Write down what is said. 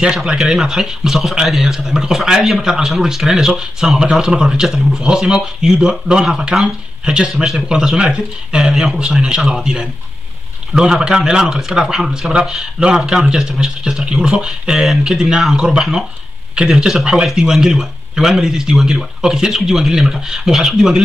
Yaasha apply gareey maa tahay mase qof caadi ayaa iska tahay? Marka qof caadiya markaad calashaan u register gareynayso sama, marka horta marka hore register lagu dhufo, hoos imow, "You don't have account, register" meesha ay ku qorantaa, soo ma aragtid? Ayaan ku dhufsanayna insha Allah haddii Ilaahay. Don't have account meelahan oo kale iska dhaaf, waxaan oo dhan iska dhaaf. Don't have account, register, meesha registerka igu dhufo. Kadibna aan kor u baxno. Kadib register waxa waa isdiiwaangeli, waa ciwaan malihid, isdiiwaangeli waa. Okay, see isku diiwaangelinay marka? Ma waxaa isku diiwaangelin?